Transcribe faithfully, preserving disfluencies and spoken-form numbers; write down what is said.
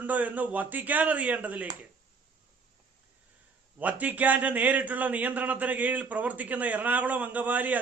എന്ന് വത്തിക്കാൻ അറിയേണ്ടതിലേക്ക്, വത്തിക്കാന്റെ നേരിട്ടുള്ള നിയന്ത്രണത്തിന് കീഴിൽ പ്രവർത്തിക്കുന്ന എറണാകുളം അങ്കമാലി.